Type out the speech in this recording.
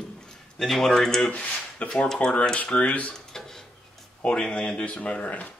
Then you want to remove the 4 1/4-inch screws holding the inducer motor in.